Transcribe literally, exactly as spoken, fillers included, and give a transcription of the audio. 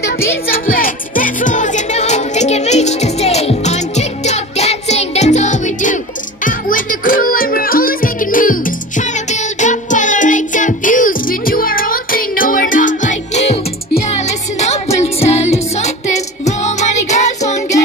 The beats I play. That flows in the hope they can reach the stage. On TikTok dancing, that's all we do. Out with the crew and we're always making moves. Trying to build up while our likes and views. We do our own thing, no, we're not like you. Yeah, listen up, we'll tell you something. Romani girls won't get.